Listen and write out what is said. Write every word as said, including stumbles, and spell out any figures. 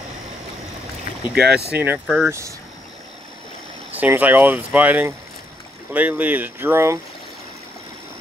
You guys seen it first. Seems like all that's biting lately is drum.